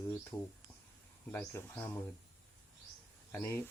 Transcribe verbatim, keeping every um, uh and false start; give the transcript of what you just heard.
อถูก ได้เกือบห้าหมื่น อันนี้